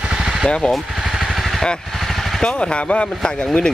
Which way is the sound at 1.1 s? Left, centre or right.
Centre.